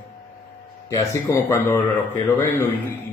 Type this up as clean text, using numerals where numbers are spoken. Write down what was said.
Que así como cuando los que lo ven lo